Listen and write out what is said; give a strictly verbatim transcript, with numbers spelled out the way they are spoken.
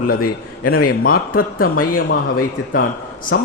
உள்ளது. எனவே மாற்றத்தை மையமாக வைத்துத்தான்.